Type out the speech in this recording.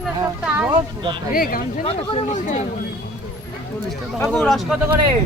কাকু রস কত করে?